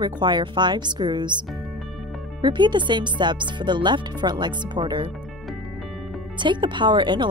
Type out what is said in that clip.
Require 5 screws. Repeat the same steps for the left front leg supporter. Take the PowerInno